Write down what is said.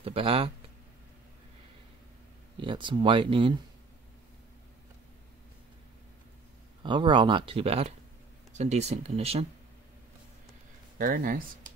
The back, you got some whitening. Overall, not too bad. It's in decent condition. Very nice.